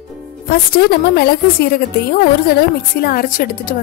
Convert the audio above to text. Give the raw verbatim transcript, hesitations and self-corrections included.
First நம்ம மிளகு சீரகத்தையும் ஒரு தடவை மிக்சியில் அரைச்சி எடுத்துகிட்டு.